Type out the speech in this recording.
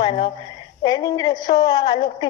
Bueno, él ingresó al hospital.